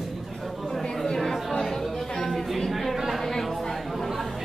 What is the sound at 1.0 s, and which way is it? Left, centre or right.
Chatter, centre.